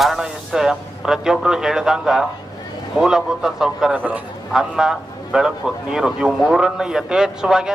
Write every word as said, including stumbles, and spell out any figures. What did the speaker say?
ಕಾರಣ ಇಷ್ಟೇ, ಪ್ರತಿಯೊಬ್ಬರು ಹೇಳಿದಂಗ ಮೂಲಭೂತ ಸೌಕರ್ಯಗಳು, ಅನ್ನ, ಬೆಳಕು, ನೀರು, ಇವು ಮೂರನ್ನು ಯಥೇಚ್ಛವಾಗಿ.